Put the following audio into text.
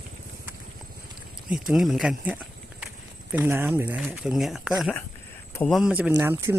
นี่ตรงนี้เหมือนกันเนี่ย เป็นน้ำอยู่นะเนี่ยตรงเนี้ยก็ ผมว่ามันจะเป็นน้ำที่